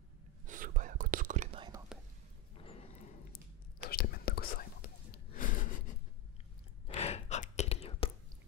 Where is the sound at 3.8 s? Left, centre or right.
Left.